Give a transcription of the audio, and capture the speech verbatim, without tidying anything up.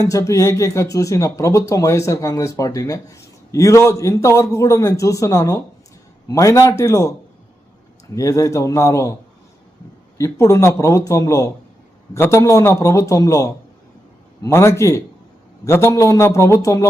అని చెప్పి ఏకైక చూసిన ప్రభుత్వం వైఎస్ఆర్ కాంగ్రెస్ పార్టీనే. ఈరోజు ఇంతవరకు కూడా నేను చూస్తున్నాను, మైనార్టీలు ఏదైతే ఉన్నారో ఇప్పుడున్న ప్రభుత్వంలో, గతంలో ఉన్న ప్రభుత్వంలో, మనకి గతంలో ఉన్న ప్రభుత్వంలో.